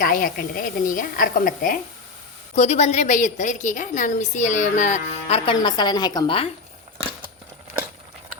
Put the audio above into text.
ಕಾಯಿ ಹಾಕೊಂಡಿದೆ, ಇದನ್ನೀಗ ಹರ್ಕೊಂಬತ್ತೆ. ಕುದಿ ಬಂದರೆ ಬೇಯುತ್ತೆ. ಇದಕ್ಕೀಗ ನಾನು ಮಿಕ್ಸಿಯಲ್ಲಿ ಹರ್ಕೊಂಡು ಮಸಾಲೆನ ಹಾಕೊಂಬ.